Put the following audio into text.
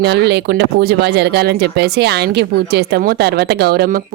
లేకుండా పూజ బాగా జరగాలని చెప్పేసి ఆయనకి పూజ చేస్తాము. తర్వాత గౌరమ్మకు.